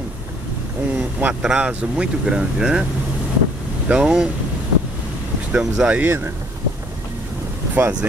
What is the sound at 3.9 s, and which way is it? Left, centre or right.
Speech, centre.